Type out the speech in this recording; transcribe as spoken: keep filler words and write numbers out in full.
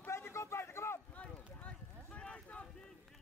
Peter, kom Peter, kom op!